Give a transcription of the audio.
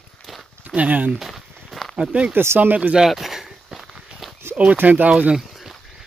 And I think the summit is at over 10,000.